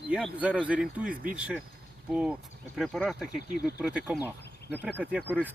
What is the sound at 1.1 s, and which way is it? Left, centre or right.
Speech, right.